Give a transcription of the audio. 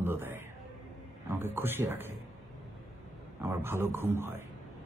দেয়, আমাকে খুশি রাখে, আমার ভালো ঘুম হয়।